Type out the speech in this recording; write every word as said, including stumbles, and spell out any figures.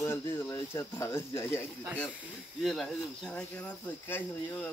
El día la echa otra vez de allá. Y la gente, pues, ay, qué rato de cae, se lo lleva.